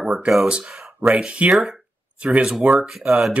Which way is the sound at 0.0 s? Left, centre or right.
Centre.